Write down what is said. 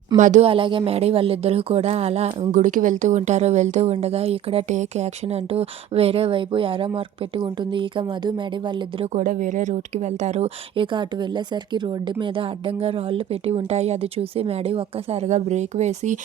మధు అలాగే మ్యాడీ వాళ్ళిద్దరూ కూడా అలా గుడికి వెళ్తూ ఉంటారు. వెళ్తూ ఉండగా ఇక్కడ టేక్ యాక్షన్ అంటూ వేరే వైపు యారో మార్క్ పెట్టి ఉంటుంది. ఇక మధు మ్యాడీ వాళ్ళిద్దరూ కూడా వేరే రూట్కి వెళ్తారు. ఇక అటు వెళ్ళేసరికి రోడ్డు మీద అడ్డంగా రాళ్ళు పెట్టి ఉంటాయి. అది చూసి మ్యాడీ ఒక్కసారిగా బ్రేక్ వేసి.